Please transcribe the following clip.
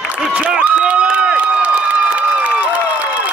Good job, Charlie!